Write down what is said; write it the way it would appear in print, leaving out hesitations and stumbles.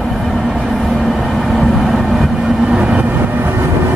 (no speech)